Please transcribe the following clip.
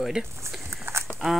Good.